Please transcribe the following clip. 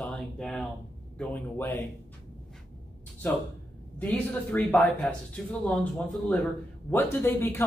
Dying down, going away. So these are the three bypasses, two for the lungs, one for the liver. What do they become?